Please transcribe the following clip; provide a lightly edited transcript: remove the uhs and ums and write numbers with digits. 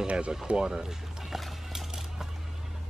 Has a quarter.